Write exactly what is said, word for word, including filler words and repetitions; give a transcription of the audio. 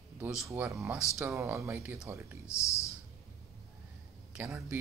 Those who are master or almighty authorities cannot be.